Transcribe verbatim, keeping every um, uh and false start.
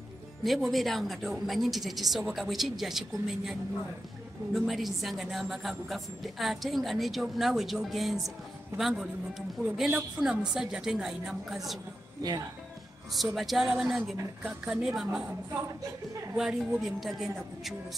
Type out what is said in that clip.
Naye bw'obeerawo nga omanyi nti tekisoboka, bwe kijja kikumenya nnyo, nomaliriza nga n'amaka ago gafudde, ate nga n'ekyo- naawe gy'ogenze, kubanga oli muntu mukulu, ogenda kufuna musajja ate ng'alina mukazi we. Yeah. So bakyala banange, mukakkane, bamaama, waliwo bye mutagenda kukyusa.